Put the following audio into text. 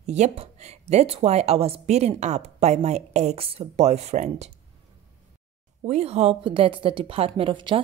Yep, that's why I was beaten up by my ex-boyfriend. We hope that the Department of Justice